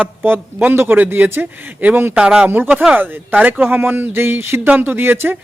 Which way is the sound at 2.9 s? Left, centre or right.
Right.